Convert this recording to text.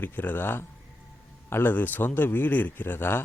இருக்கிறதா? அல்லது சொந்த வீடு இருக்கிறதா?